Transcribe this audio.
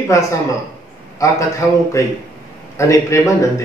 ભાષામાં આ કથાઓ કહી અને પ્રેમાનંદે.